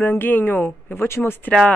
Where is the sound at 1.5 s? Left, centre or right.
Centre.